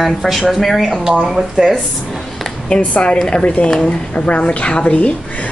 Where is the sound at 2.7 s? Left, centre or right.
Left.